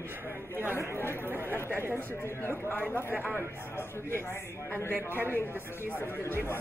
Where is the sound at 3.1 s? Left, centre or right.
Right.